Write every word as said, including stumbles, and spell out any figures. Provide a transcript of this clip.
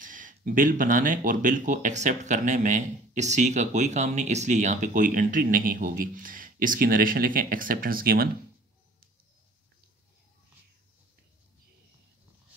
Bill बनाने और bill को एक्सेप्ट करने में इस सी का कोई काम नहीं, इसलिए यहाँ पे कोई एंट्री नहीं होगी। इसकी नरेशन लिखें, एक्सेप्टेंस गिवन।